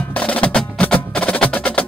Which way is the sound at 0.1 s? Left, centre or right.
Left.